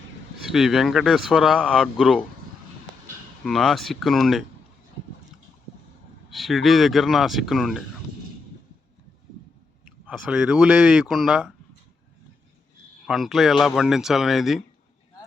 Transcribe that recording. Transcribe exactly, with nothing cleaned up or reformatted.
Shri Venkateswara agro, Nashik నుండి, షిరిడి దగ్గర నాసిక్ నుండి. అసలు ఎరువులే వేయకుండా పంటలు ఎలా పండించాలనేది.